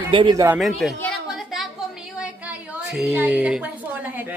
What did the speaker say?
Débil de la mente. Ni siquiera cuando estaba conmigo se cayó. Sí. Y ahí después sola se